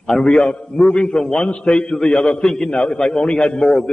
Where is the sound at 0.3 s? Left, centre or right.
Centre.